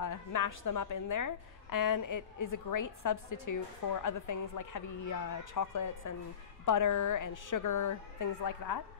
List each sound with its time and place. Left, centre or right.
0.0 s a woman's voice: left